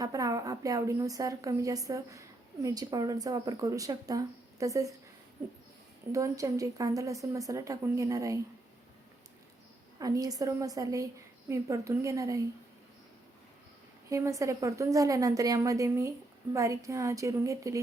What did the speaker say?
आपण आपल्या आवडीनुसार कमी जास्त मिरची पावडरचा वापर करू शकता. तसेच 2 चमचे कांदा लसूण मसाला टाकून घेणार आहे आणि हे सर्व मसाले मी परतून घेणार आहे. हे मसाले परतून झाल्यानंतर यामध्ये मी बारीक चिरून घेतलेली.